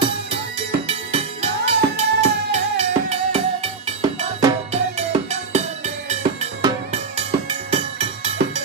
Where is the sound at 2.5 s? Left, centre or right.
Centre.